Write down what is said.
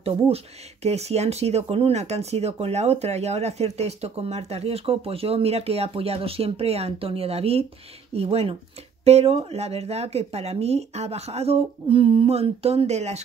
Autobús, que si han sido con una, que han sido con la otra, y ahora hacerte esto con Marta Riesco, pues yo mira que he apoyado siempre a Antonio David y bueno, pero la verdad que para mí ha bajado un montón de las